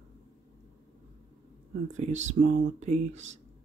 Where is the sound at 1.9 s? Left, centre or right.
Right.